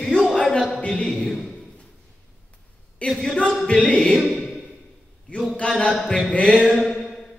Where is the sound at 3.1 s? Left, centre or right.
Centre.